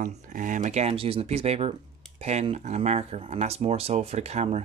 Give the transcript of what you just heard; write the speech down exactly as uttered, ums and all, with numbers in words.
Um, again, I'm just using a piece of paper, pen and a marker, and that's more so for the camera.